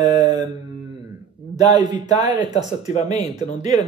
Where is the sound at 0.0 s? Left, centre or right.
Centre.